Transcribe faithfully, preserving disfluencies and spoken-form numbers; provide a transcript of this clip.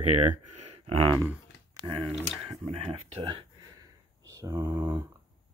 Here. Um, and I'm gonna have to, so.